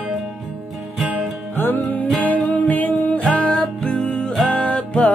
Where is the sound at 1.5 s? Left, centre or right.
Left.